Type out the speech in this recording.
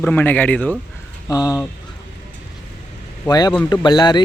ಸುಬ್ರಹ್ಮಣ್ಯ ಗಾಡಿ ಇದು. ವಯಾ ಬಂದ್ಬಿಟ್ಟು ಬಳ್ಳಾರಿ.